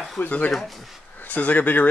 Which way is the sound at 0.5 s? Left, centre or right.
Centre.